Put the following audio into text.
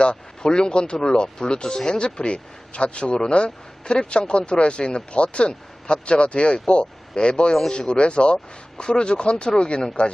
볼륨 컨트롤러, 블루투스 핸즈프리, 좌측으로는 트립창 컨트롤할 수 있는 버튼 탑재가 되어 있고 레버 형식으로 해서 크루즈 컨트롤 기능까지.